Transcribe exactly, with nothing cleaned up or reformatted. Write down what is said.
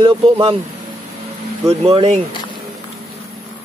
Hello po, ma'am. Good morning.